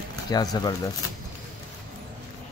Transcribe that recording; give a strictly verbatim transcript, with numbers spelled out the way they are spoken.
क्या ज़बरदस्त।